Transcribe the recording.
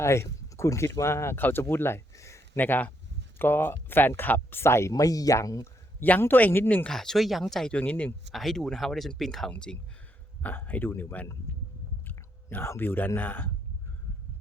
คุณคิดว่าเขาจะพูดอะไร นะคะ ก็แฟนคลับใส่ไม่ยั้ง ยั้งตัวเองนิดนึงค่ะ ช่วยยั้งใจตัวเองนิดนึงอ่ะให้ดูนะคะว่าดิฉันปีนเขาจริงๆอ่ะให้ดูหนึ่งแว่น นะวิวด้านหน้า